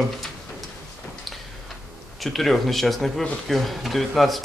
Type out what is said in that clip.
Чотирьох нещасних випадків, 19.